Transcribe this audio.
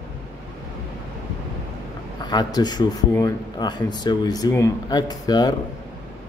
حتى تشوفون. راح نسوي زوم أكثر.